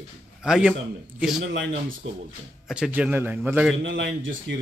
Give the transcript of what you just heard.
हाँ, ये सामने जनरल लाइन हम इसको बोलते हैं। अच्छा, जनरल लाइन मतलब जनरल लाइन जिसकी।